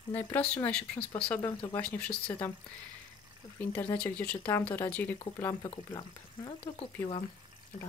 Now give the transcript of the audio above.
Najprostszym, najszybszym sposobem to właśnie wszyscy tam w internecie, gdzie czytałam, to radzili kup lampę, kup lampę. No to kupiłam.